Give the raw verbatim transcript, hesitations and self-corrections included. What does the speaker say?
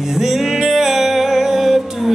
After.